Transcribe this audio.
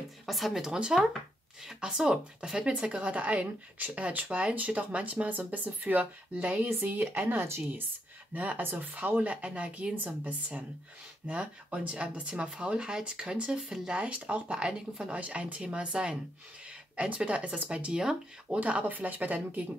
Was haben wir drunter? Ach so, da fällt mir jetzt ja gerade ein, Trine steht auch manchmal so ein bisschen für Lazy Energies, ne? Also faule Energien so ein bisschen. Ne? Und das Thema Faulheit könnte vielleicht auch bei einigen von euch ein Thema sein. Entweder ist es bei dir oder aber vielleicht bei deinem Gegenüber.